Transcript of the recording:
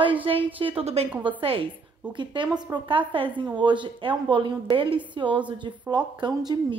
Oi, gente, tudo bem com vocês? O que temos pro cafezinho hoje é um bolinho delicioso de flocão de milho.